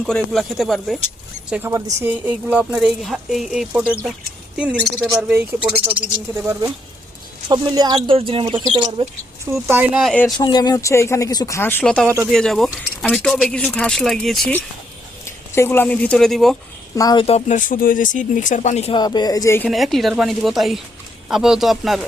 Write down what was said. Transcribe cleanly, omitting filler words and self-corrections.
করে এগুলা খেতে পারবে। যে খাবার দিছি এইগুলো আপনার এই এই এই পটেরটা 3 দিন খেতে পারবে, এই পটেরটা 2 দিন খেতে পারবে, সব মিলিয়ে 8-10 দিনের মতো খেতে পারবে। শুধু তাই না, এর সঙ্গে আমি হচ্ছে এখানে কিছু ঘাস লতা পাতা দিয়ে যাব। আমি টবে কিছু ঘাস লাগিয়েছি, সেগুলো আমি ভিতরে দিব। না হয়তো আপনার শুধু এই যে সিড মিক্সার পানি খাওয়াবে, এই যে এখানে 1 লিটার পানি দিব, তাই আপাতত আপনার।